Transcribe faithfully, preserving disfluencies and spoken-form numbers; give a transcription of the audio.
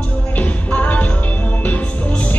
I.